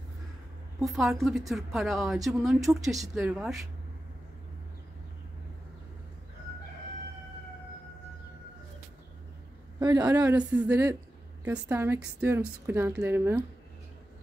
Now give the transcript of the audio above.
Bu farklı bir tür para ağacı. Bunların çok çeşitleri var. Böyle ara ara sizlere göstermek istiyorum sukulentlerimi.